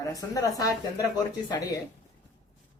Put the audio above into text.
सुंदर असा चंद्रकोरची साडी आहे.